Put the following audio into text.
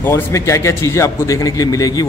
और इसमें क्या क्या चीज़ें आपको देखने के लिए मिलेगी।